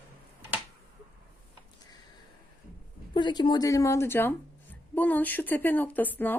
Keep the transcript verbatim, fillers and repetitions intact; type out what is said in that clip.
Buradaki modelimi alacağım. Bunun şu tepe noktasına